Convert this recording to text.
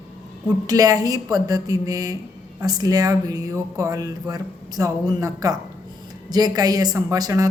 कुठल्याही पद्धतीने असल्या व्हिडिओ कॉलवर जाऊ नका. जे काही आहे संभाषणात.